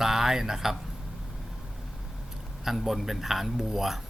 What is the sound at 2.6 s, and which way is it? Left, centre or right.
Speech, centre.